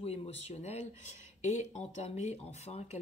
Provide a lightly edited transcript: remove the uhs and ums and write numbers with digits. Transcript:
Émotionnel et entamer enfin